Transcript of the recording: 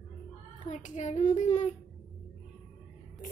Katralum.